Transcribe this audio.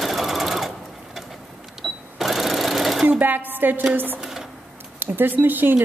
A few back stitches. This machine